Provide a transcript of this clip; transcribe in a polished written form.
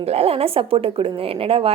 உங்களால் ஆனால் சப்போர்ட்டை கொடுங்க. என்னடா.